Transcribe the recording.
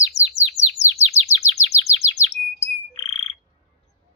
(no speech)